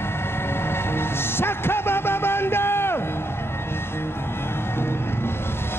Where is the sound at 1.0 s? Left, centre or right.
Left.